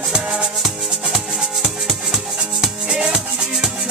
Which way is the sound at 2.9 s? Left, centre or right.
Centre.